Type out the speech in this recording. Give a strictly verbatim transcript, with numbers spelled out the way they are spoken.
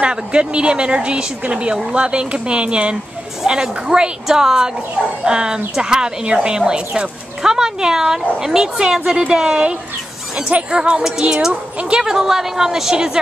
Have a good medium energy. She's gonna be a loving companion and a great dog um, to have in your family. So come on down and meet Sansa today and take her home with you and give her the loving home that she deserves.